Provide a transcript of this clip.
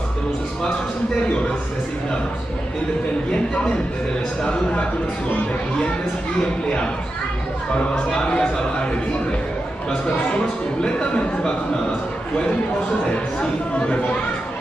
En los espacios interiores designados, independientemente del estado de vacunación de clientes y empleados. Para las áreas al aire libre, las personas completamente vacunadas pueden proceder sin cubrebocas.